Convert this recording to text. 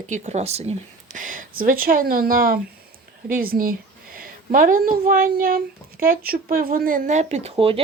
Такі красені. Звичайно, на різні маринування, кетчупи вони не підходять.